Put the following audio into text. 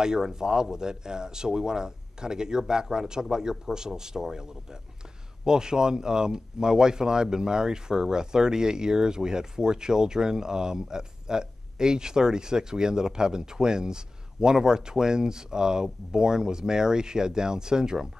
You're involved with it. So we want to kind of get your background and talk about your personal story a little bit. Well, Sean, my wife and I have been married for 38 years. We had 4 children. At age 36, we ended up having twins. One of our twins born was Mary. She had Down syndrome.